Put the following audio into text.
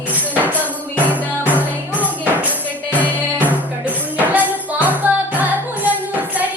సునకము మీద మొలయు ఎందుకటే? కడుపునులను పాప కర్ములను సరి.